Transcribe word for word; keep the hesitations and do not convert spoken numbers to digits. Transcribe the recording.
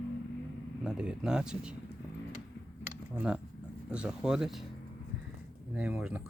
На дев'ятнадцять. Вона заходить, і нею можна.